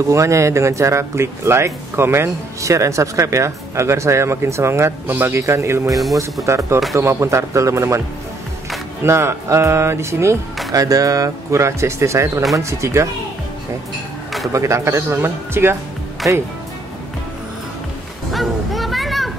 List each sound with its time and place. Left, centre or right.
0.1 s a man's voice: right
9.0 s speech: right
10.7 s speech: right
14.5 s speech: right
18.3 s a sound: centre